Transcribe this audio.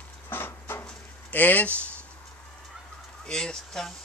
Es esta.